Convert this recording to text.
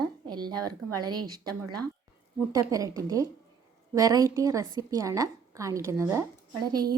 എല്ലാവർക്കും വളരെ ഇഷ്ടമുള്ള മുട്ടപ്പെരട്ടിന്റെ വെറൈറ്റി റെസിപ്പിയാണ് കാണിക്കുന്നത്. വളരെ.